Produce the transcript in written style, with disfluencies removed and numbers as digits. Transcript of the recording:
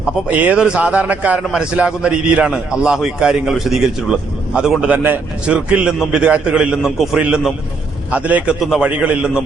അപ്പം ഏതൊരു സാധാരണക്കാരനും മനസ്സിലാകുന്ന രീതിയിലാണ് അള്ളാഹു ഇക്കാര്യങ്ങൾ വിശദീകരിച്ചിട്ടുള്ളത്. അതുകൊണ്ട് തന്നെ ശിർക്കിൽ നിന്നും ബിദ്അത്തുകളിൽ നിന്നും കുഫ്റിൽ നിന്നും അതിലേക്കെത്തുന്ന വഴികളിൽ നിന്നും